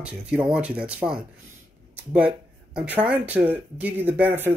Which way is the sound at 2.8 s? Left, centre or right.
Centre.